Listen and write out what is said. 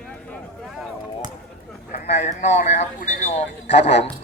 โอ้โห ทั้งในทั้งนอกเลยครับคู่นี้พี่โอม ครับผม